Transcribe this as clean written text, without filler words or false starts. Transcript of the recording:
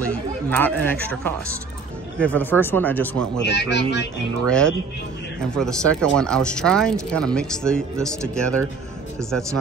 Not an extra cost. Okay, for the first one, I just went with a green and red. And for the second one, I was trying to kind of mix this together because that's not